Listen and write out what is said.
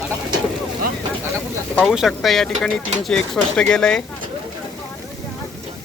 पाहू शकता, या ठिकाणी 361 गेलं आहे.